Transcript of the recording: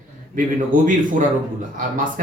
বিভিন্ন গভীর ফোড়া রোগগুলো। আর মাঝখানে।